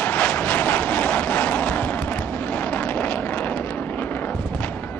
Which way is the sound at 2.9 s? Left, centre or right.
Left.